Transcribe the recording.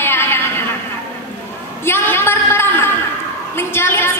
Saya akan terangkan. Yang pertama, menjalin.